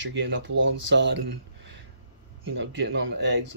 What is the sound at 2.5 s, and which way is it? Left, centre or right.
Speech, right.